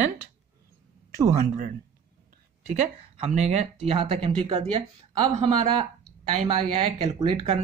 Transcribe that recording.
200, ठीक है। हमने यहाँ तक एंट्री कर दिया। अब हमारा टाइम आ गया है कैलकुलेट करने।